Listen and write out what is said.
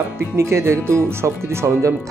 পিকনিকে যেহেতু সব কিছু সরঞ্জাম।